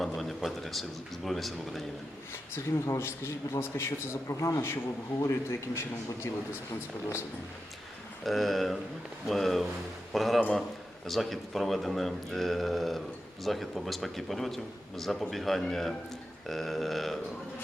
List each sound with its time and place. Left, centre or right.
0.0 s speech: centre
2.3 s a man's voice: left
8.2 s speech: centre